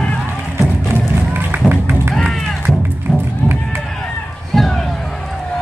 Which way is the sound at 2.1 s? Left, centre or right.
Centre.